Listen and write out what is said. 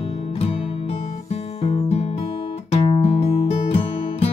(no speech)